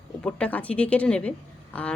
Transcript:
উপরটা কাঁচি দিয়ে কেটে নেবে আর।